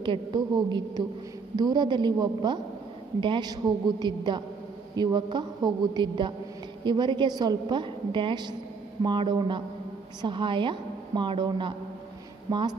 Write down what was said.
ಕೆಟ್ಟು ಹೋಗಿತ್ತು. ದೂರದಲ್ಲಿ ಒಬ್ಬ ಡ್ಯಾಶ್ ಹೋಗುತ್ತಿದ್ದ, ಯುವಕ ಹೋಗುತ್ತಿದ್ದ. ಇವರಿಗೆ ಸ್ವಲ್ಪ ಡ್ಯಾಶ್ ಮಾಡೋಣ, ಸಹಾಯ ಮಾಡೋಣ.